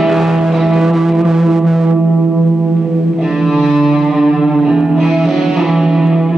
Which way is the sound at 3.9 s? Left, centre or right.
Centre.